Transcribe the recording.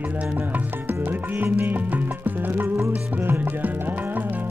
Bila nasib begini terus berjalan.